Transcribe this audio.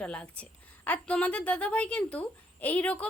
লাগছে। আর তোমাদের দাদাভাই কিন্তু এই রকম।